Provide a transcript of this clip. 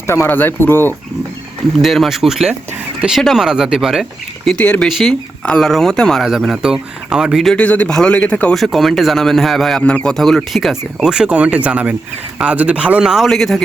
মারা যায় পুরো 1.5 মাস পুষলে, তো সেটা মারা যেতে পারে, কিন্তু এর বেশি আল্লাহর রহমতে মারা যাবে না। তো আমার ভিডিওটি যদি ভালো লেগে থাকে অবশ্যই কমেন্টে জানাবেন, হ্যাঁ ভাই আপনার কথাগুলো ঠিক আছে, অবশ্যই কমেন্টে জানাবেন। আর যদি ভালো নাও লেগে থাকে।